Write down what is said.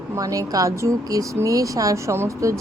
মানে কাজু, কিশমিশ আর সমস্ত।